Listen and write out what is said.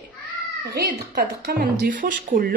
غير دقه دقه، ما نضيفوش كله.